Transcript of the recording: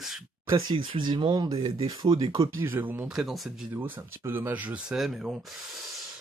presque exclusivement des faux, des copies que je vais vous montrer dans cette vidéo. C'est un petit peu dommage, je sais, mais bon.